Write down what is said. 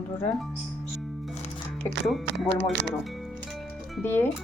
বন্ধুরা, একটু গোলমরিচ গুঁড়ো দিয়ে।